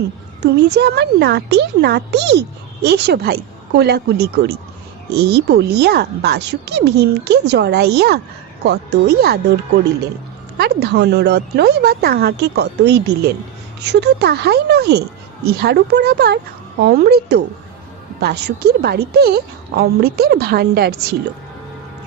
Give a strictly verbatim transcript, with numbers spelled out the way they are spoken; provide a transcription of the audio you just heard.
তুমি যে আমার নাতির নাতি, এসো ভাই কোলাকুলি করি। এই বলিয়া বাসুকী ভীমকে জড়াইয়া কতই আদর করিলেন, আর ধনরত্নই বা তাহাকে কতই দিলেন। শুধু তাহাই নহে, ইহার উপর আবার অমৃত। বাসুকীর বাড়িতে অমৃতের ভাণ্ডার ছিল।